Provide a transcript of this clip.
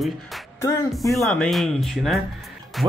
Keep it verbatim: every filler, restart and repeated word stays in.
Tranquilamente, né? Vou